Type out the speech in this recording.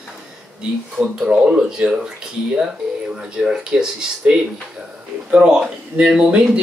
Di controllo, gerarchia, è una gerarchia sistemica. Però nel momento